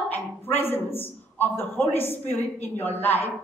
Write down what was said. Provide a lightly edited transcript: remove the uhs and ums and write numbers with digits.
And presence of the Holy Spirit in your life.